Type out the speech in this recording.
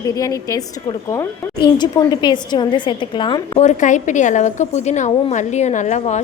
Biryani taste கொடுக்கும். இஞ்சி பூண்டு பேஸ்ட்டு வந்து சேர்த்துக்கலாம். ஒரு கைப்பிடி அளவுக்கு புதினாவும் மல்லியும் நல்லா வாஷ்.